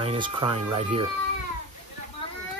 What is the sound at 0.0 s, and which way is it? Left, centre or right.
Speech, centre.